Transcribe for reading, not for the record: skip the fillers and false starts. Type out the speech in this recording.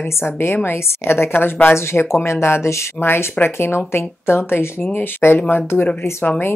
Saber, mas é daquelas bases recomendadas mais para quem não tem tantas linhas, pele madura principalmente.